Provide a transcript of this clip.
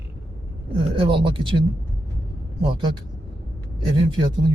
Ev almak için muhakkak evin fiyatının